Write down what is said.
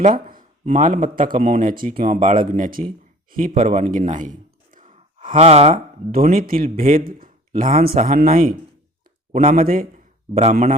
मालमत्ता कमवण्याची किंवा बाळगण्याची ही परवानगी नाही. हा दोन्हीतील भेद लहान सहान नाही. कुणामध्ये? ब्राह्मणा.